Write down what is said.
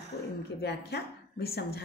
इनकी व्याख्या भी समझा।